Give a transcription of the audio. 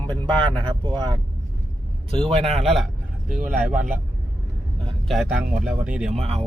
เป็นบ้านนะครับ เพราะว่า ซื้อไว้นานแล้วล่ะ ซื้อไว้หลายวันแล้ว นะจ่ายตังค์หมดแล้ววันนี้เดี๋ยวมาเอา